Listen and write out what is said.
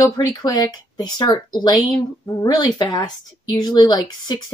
Go pretty quick. They start laying really fast, usually like 6 to